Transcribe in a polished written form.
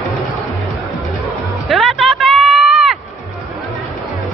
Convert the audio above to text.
Hyvä Tope!